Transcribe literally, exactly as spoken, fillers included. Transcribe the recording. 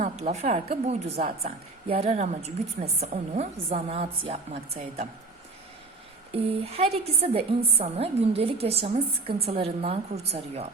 Sanatla farkı buydu zaten. Yarar amacı gütmesi onu zanaat yapmaktaydı. Her ikisi de insanı gündelik yaşamın sıkıntılarından kurtarıyor.